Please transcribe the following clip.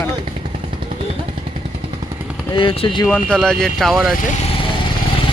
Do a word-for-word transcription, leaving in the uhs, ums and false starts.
এই হচ্ছে জীবনতলা যে টাওয়ার আছে।